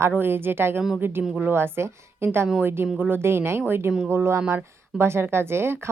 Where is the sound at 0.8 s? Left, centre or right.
Centre.